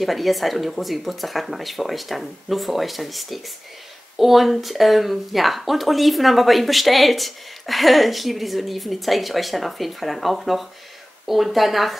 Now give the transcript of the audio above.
Weil ihr seid und die Rosi Geburtstag hat, mache ich für euch dann, nur für euch dann die Steaks. Und ja, und Oliven haben wir bei ihm bestellt. Ich liebe diese Oliven, die zeige ich euch dann auf jeden Fall dann auch noch. Und danach